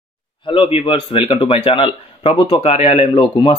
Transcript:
Hello viewers, welcome to my channel. ప్రభుత్వ కార్యాలయంలో గుమాస్తా.